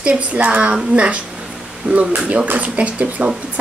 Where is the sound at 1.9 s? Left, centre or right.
Right.